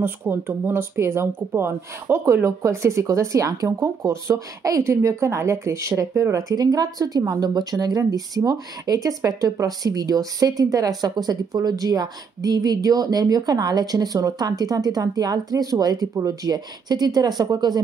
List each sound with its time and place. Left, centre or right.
0.0 s speech: right
6.3 s speech: right